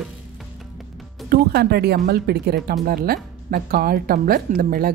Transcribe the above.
200 ml பிடிக்கிற டம்ளரில் நான் 1/4 டம்ளர் இந்த மிளகு.